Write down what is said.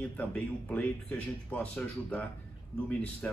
Também um pleito que a gente possa ajudar no Ministério.